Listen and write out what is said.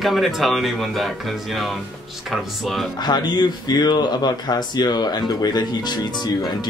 I'm gonna tell anyone that because, you know, I'm just kind of a slut. How do you feel about Cassio and the way that he treats you, and do